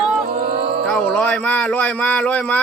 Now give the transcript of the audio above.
900 มา 100 มา 100 มา